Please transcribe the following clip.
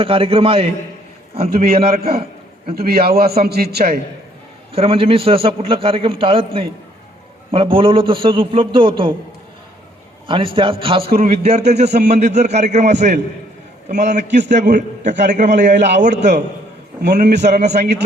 कार्यक्रम आहे आणि तुम्ही येणार का आणि तुम्ही यावं असं आमची इच्छा आहे. खरं म्हणजे मी सहसा कुठला कार्यक्रम टाळत नाही. मला बोलवलं तर सहज उपलब्ध होतो आणि त्यात खास करून विद्यार्थ्यांच्या संबंधित जर कार्यक्रम असेल तर मला नक्कीच त्या कार्यक्रमाला यायला आवडतं. म्हणून मी सरांना सांगितलं.